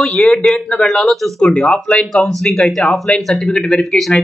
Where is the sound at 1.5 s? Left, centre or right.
Centre.